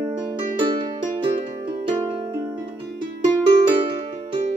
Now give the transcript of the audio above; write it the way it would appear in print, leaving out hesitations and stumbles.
(no speech)